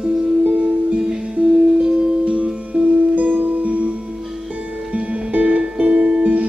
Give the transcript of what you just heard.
(no speech)